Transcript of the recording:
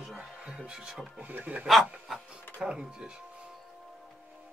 Tam gdzieś.